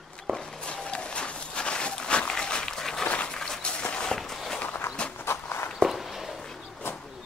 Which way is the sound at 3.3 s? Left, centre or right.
Centre.